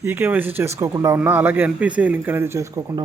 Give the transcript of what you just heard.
EKYC చేసుకోకుండా ఉన్నా, అలాగే ఎన్పిసిఐ లింక్ అనేది చేసుకోకుండా.